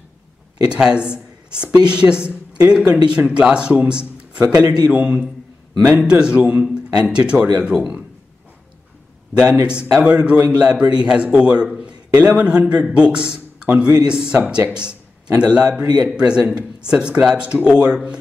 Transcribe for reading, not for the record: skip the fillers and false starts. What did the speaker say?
It has spacious air-conditioned classrooms, faculty room, mentor's room, and tutorial room. Then its ever-growing library has over 1100 books on various subjects, and the library at present subscribes to over